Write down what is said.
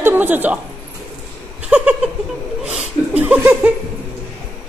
ꯇꯨꯝꯃꯨꯆꯣ ꯆꯣ꯫